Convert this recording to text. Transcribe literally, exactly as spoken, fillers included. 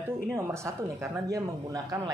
Itu ini nomor satu nih karena dia menggunakan.